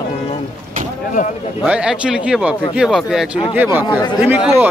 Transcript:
भाइ, एक्चुअली के भएको थियो? के भएको थियो? एक्चुअली के भएको थियो? तिमी को हो?